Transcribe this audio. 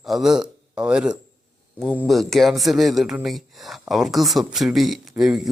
അത് അവർ മുമ്പ് ക്യാൻസൽ ചെയ്തിട്ടുണ്ടെങ്കിൽ അവർക്ക് സബ്സിഡി ലഭിക്കും.